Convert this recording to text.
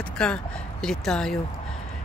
Летаю.